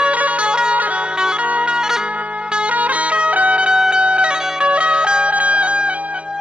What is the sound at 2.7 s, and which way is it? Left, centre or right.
Music, right.